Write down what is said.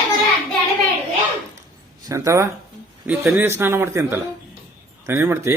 ಶಾಂತವ, ನೀ ತಣ್ಣೀರು ಸ್ನಾನ ಮಾಡ್ತೀಯಂತಲ್ಲ, ತಣ್ಣೀರು ಮಾಡ್ತಿ?